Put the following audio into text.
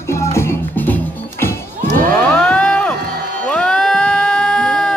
Wow! Wow!